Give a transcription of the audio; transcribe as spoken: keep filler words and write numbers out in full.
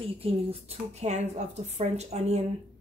You can use two cans of the French onion.